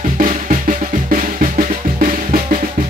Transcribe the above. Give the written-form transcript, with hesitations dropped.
(no speech)